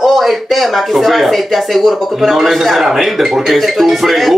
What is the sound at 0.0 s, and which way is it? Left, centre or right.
Speech, centre.